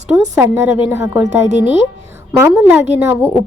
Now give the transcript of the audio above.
ಸಣ್ಣ ರವೆನ ಹಾಕೊಳ್ತಾ ಇದ್ದೀನಿ. ಮಾಮೂಲಾಗಿ ನಾವು.